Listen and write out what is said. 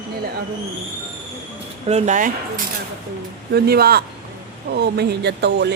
นี่แหละเอารุ่น รุ่นไหน รุ่นทาประตู รุ่นนี้วะโอ้ไม่เห็นจะโตเลย